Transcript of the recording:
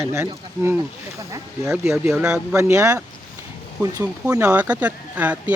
นั้น เดี๋ยวก่อนนะ เดี๋ยวเราวันเนี้ย คุณชมพู่น้อยก็จะเตรียม